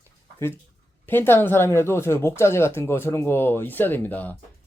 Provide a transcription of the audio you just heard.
그 페인트 하는 사람이라도 저 목자재 같은 거 저런 거 있어야 됩니다.